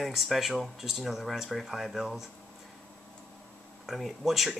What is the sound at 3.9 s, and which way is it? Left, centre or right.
Speech, centre.